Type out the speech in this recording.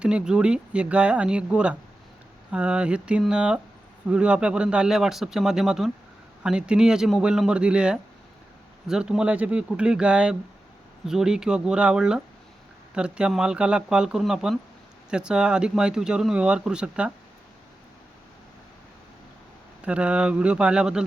एक जोडी, एक गाय आणि एक गोरा, हे तीन व्हिडिओ आपल्यापर्यंत आले आहे व्हॉट्सअपच्या माध्यमातून आणि तिन्ही याचे मोबाईल नंबर दिले आहे. जर तुम्हाला याच्यापैकी कुठलीही गाय, जोडी किंवा गोरा आवडलं तर त्या मालकाला कॉल करून आपण त्याचा अधिक माहिती विचारून व्यवहार करू शकता. तर व्हिडिओ पाहिल्याबद्दल.